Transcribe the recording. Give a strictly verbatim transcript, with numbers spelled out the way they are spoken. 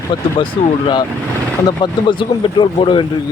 பத்து பஸ்ஸு ஓடுறா. அந்த பத்து பஸ்ஸுக்கும் பெட்ரோல் போட வேண்டியிருக்கு.